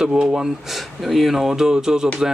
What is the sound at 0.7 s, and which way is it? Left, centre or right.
Speech, centre.